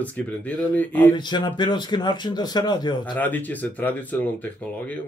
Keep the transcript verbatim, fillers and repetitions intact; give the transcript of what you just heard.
Pirotski brendirani. I Ali će na pirotski način da se radi ovde. Radit će se tradicionalnom tehnologijom.